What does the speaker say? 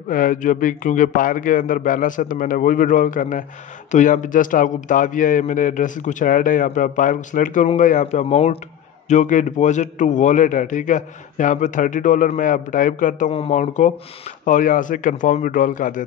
जो भी क्योंकि पायर के अंदर बैलेंस है तो मैंने वही विड्रॉल करना है। तो यहाँ पे जस्ट आपको बता दिया है, मेरे एड्रेस कुछ ऐड है। यहाँ पे पायर को सिलेक्ट करूँगा, यहाँ पे अमाउंट जो कि deposit to wallet है, ठीक है, यहाँ पे $30 मैं अब टाइप करता हूँ अमाउंट को और यहाँ से कंफर्म विड्रॉल कर देता।